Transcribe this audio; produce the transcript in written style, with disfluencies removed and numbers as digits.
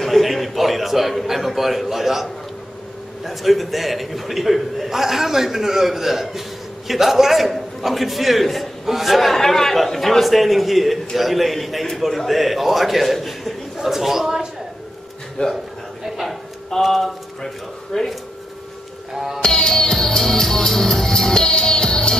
Like aim your body that way. Sorry, aim my body like that. That's over there. Aim your body over there. I am aiming it over there. That way? I'm confused. What are you saying? But if you were standing here, when you lean, you aim your body there. Oh, okay. That's hot. Yeah. Okay. Crank it up. Ready?